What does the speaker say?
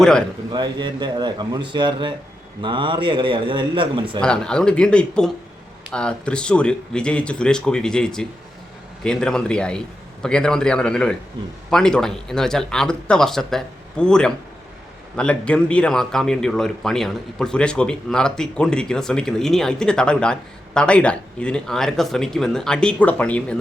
പൂരമായിരുന്നു. പിണറായി വിജയന്റെ, അതെ, കമ്മ്യൂണിസ്റ്റുകാരുടെ നാറിയ കളിയാണ്. അത് എല്ലാവർക്കും മനസ്സിലായി. അതാണ്. അതുകൊണ്ട് വീണ്ടും ഇപ്പം തൃശ്ശൂർ വിജയിച്ച് സുരേഷ് ഗോപി വിജയിച്ച് കേന്ദ്രമന്ത്രിയായി. ഇപ്പോൾ കേന്ദ്രമന്ത്രിയാണല്ലോ നിലവിൽ. പണി തുടങ്ങി എന്ന് വെച്ചാൽ അടുത്ത വർഷത്തെ പൂരം നല്ല ഗംഭീരമാക്കാൻ വേണ്ടിയുള്ള ഒരു പണിയാണ് ഇപ്പോൾ സുരേഷ് ഗോപി നടത്തിക്കൊണ്ടിരിക്കുന്നത്, ശ്രമിക്കുന്നത്. ഇനി ഇതിന് തടയിടാൻ ഇതിന് ആരൊക്കെ ശ്രമിക്കുമെന്ന് അടിക്കൂടെ പണിയും എന്ന്.